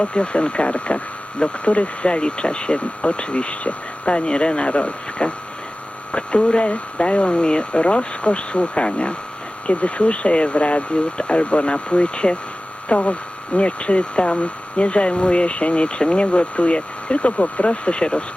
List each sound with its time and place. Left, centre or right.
0.0 s speech: left